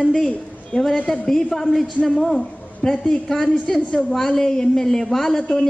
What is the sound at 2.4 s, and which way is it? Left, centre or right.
A woman's voice, centre.